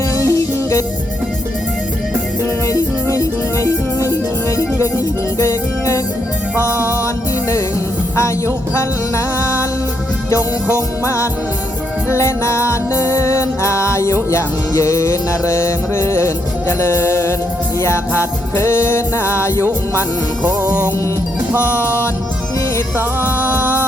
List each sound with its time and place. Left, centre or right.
0.2 s music: left
2.6 s music: left
8.1 s music: left
10.8 s music: left
20.6 s music: right
21.6 s music: left